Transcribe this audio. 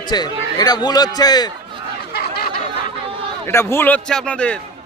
এটা ভুল হচ্ছে, এটা ভুল হচ্ছে আপনাদের।